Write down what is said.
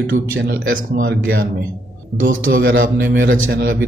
YouTube channel S Kumar ज्ञान में। दोस्तों, अगर आपने मेरा चैनल अभी